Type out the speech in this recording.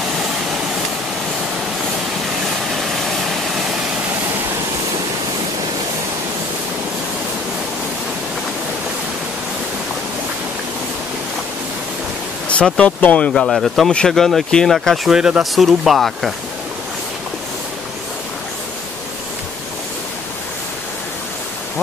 Santo Antônio, galera. Estamos chegando aqui na Cachoeira da Surubaca.